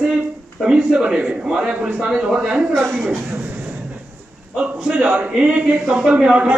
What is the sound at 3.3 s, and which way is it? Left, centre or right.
Vehicle, right.